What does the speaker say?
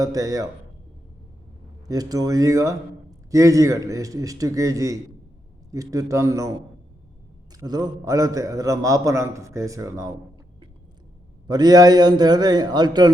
ಅಳತೆಯ ಎಷ್ಟು ಈಗ ಕೆಜಿಗಟ್ಟಲೆ, ಎಷ್ಟು ಎಷ್ಟು ಕೆಜಿ, ಇಷ್ಟು ಟನ್ನು, ಅದು ಅಳತೆ, ಅದರ ಮಾಪನ ಅಂತ ಕರೀತೇವೆ ನಾವು. ಪರ್ಯಾಯ ಅಂತ ಹೇಳಿದ್ರೆ.